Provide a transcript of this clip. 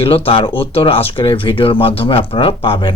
তার উত্তর আজকের এই ভিডিওর মাধ্যমে আপনারা পাবেন।